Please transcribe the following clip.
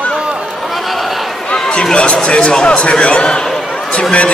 팀 라스트 정새벽, 팀 매드.